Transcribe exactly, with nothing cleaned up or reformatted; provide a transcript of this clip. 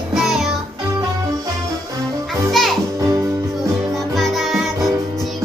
돼요. 안 돼! 소중한 바다는.